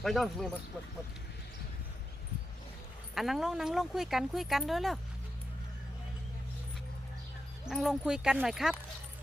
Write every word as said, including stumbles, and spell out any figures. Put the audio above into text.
Lie down. Come here, come, come, come. อ่ะนั่งลงนั่งลงคุยกันคุยกันเร็วๆนั่งลงคุยกันหน่อยครับ